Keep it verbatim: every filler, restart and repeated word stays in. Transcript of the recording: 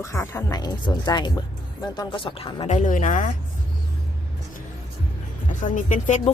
กค้าท่านไหนสนใจเบื้องต้นก็สอบถามมาได้เลยนะ แล้วก็มีเป็น Facebook.